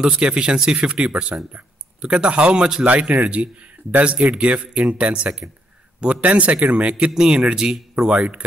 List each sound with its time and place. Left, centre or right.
0.0 s speech: centre